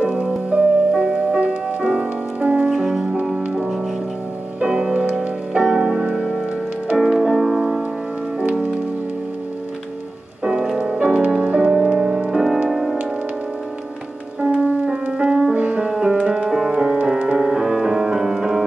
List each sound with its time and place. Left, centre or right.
0.0 s music: right
2.7 s music: centre
4.6 s music: centre
8.4 s music: right
10.4 s music: centre
14.4 s music: right
16.4 s music: centre